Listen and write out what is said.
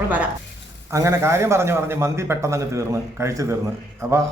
വരാം. അങ്ങനെ കാര്യം പറഞ്ഞ് പറഞ്ഞ് മന്തി പെട്ടെന്നങ്ങ് തീർന്ന്, കഴിച്ചു തീർന്ന്. അപ്പോൾ.